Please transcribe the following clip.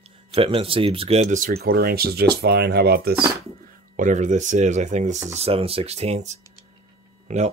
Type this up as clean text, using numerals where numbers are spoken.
Fitment seems good. This 3/4 inch is just fine. How about this, whatever this is? I think this is a 7/16. Nope.